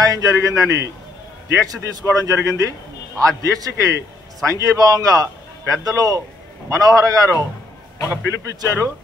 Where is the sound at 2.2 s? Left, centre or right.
Right.